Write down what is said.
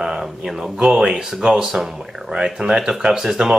you know, go somewhere, right? The Knight of Cups is the most